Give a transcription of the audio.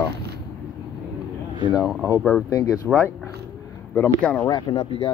You know, I hope everything gets right. But I'm kind of wrapping up, you guys.